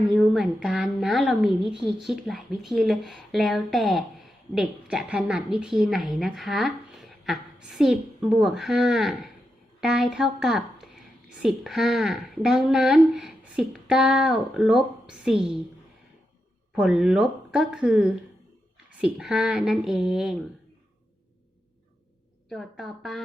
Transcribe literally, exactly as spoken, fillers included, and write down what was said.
นิ้วเหมือนกันนะ เรามีวิธีคิดหลายวิธีเลย แล้วแต่เด็กจะถนัดวิธีไหนนะคะอ่ะสิบบวกห้า ได้เท่ากับ สิบห้า ดังนั้น สิบเก้า ลบ สี่ ผลลบก็คือ สิบห้า นั่นเอง โจทย์ต่อไป